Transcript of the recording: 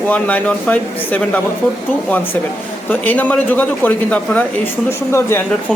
01915744217। তো এই নাম্বারে যোগাযোগ করে কিন্তু আপনারা এই সুন্দর সুন্দর যে অ্যান্ড্রয়েড ফোন।